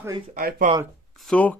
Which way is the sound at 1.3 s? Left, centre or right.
Centre.